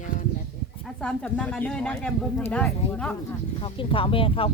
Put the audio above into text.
อาซามจำนางอันเนยนะแกมบุ้มนี่ได้เนาะ เขากินข้าวแม่เขา